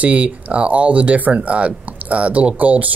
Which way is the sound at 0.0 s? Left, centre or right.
Right.